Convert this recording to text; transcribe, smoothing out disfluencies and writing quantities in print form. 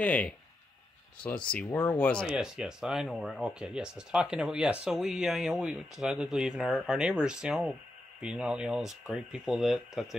Okay, so let's see, where was I? Yes, I know where. Okay, yes, I was talking about, yes, so we, you know, we decided to leave, and our neighbors, you know, being all, you know, those great people that